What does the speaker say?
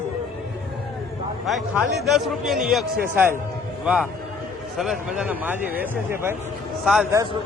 ભાઈ, ખાલી 10 રૂપિયાની એક છે સાલ. વાહ, સરસ મજાના માજી વેચે છે ભાઈ, સાલ 10 રૂપિયા.